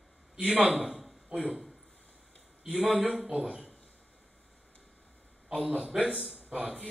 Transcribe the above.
İman var, o yok. İman yok, o var. Allah bes, baki.